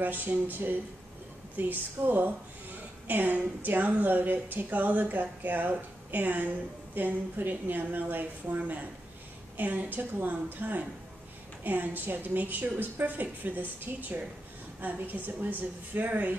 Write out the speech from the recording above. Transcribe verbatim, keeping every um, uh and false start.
Rush into the school and download it, take all the guck out, and then put it in M L A format. And it took a long time. And she had to make sure it was perfect for this teacher, uh, because it was a very